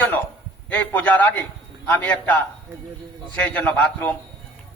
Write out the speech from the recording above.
জন্য এই পূজার আগে আমি একটা সেই জন্য বাথরুম।